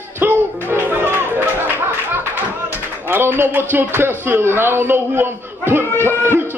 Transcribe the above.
Too. I don't know what your test is, and I don't know who I'm preaching.